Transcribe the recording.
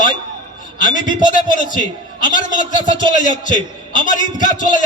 আমি বিপদে পড়েছি, আমার মাদ্রাসা চলে যাচ্ছে, আমার ঈদগাহ চলে।